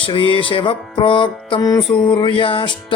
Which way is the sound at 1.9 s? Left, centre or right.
Left.